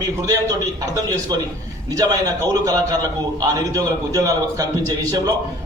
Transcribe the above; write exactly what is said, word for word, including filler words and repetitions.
మీ హృదయంతో అర్థం చేసుకొని నిజమైన కౌలు కళాకారులకు, ఆ నిరుద్యోగులకు ఉద్యోగాలు కల్పించే విషయంలో.